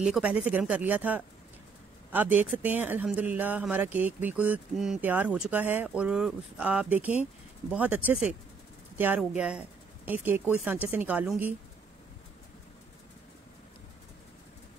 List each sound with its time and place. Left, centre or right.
0.0 s speech: centre